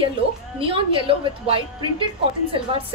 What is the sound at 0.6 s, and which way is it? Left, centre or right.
A woman's voice, right.